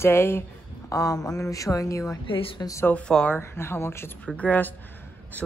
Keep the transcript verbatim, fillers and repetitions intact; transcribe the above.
Today, um, I'm gonna be showing you my basement so far and how much it's progressed. So.